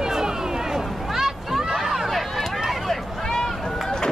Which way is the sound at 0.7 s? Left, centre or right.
Centre.